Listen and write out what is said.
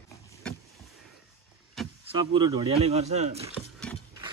सब कुरो ढोडियाले गर्छ।